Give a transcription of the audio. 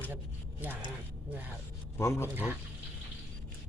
ครับ อย่างนั้นนะครับ หอมครับ หอม